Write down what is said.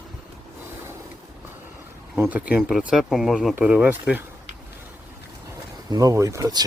Ось таким прицепом можна перевезти новий прицеп.